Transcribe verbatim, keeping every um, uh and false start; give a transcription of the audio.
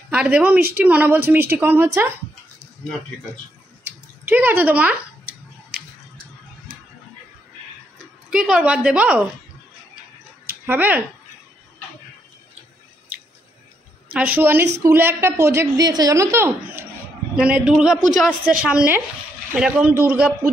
আর দেবো মিষ্টি? মনা বলছে মিষ্টি কম হচ্ছে। না ঠিক আছে, ঠিক আছে। তোমার কি করবো, আর দেবো? হবে। আর সুহানি স্কুলে একটা প্রজেক্ট দিয়েছে জানো তো, মানে দুর্গা পুজো আসছে সামনে, এরকম দুর্গা পুজো।